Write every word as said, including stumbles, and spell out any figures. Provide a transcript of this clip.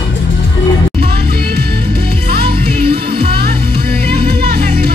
Heartbeat, heartbeat, heart. Feel the love, everyone.